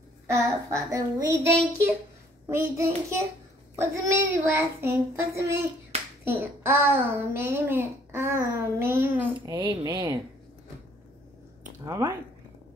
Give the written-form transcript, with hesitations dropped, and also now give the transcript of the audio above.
Father, we thank you. We thank you for the many blessings, for the many things. Oh, amen. Amen. Amen. All right.